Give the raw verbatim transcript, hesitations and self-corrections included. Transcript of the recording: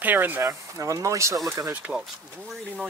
Here in there, now a nice little look at those clocks. Really nice.